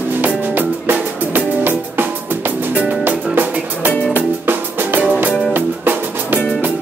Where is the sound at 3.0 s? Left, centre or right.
Right.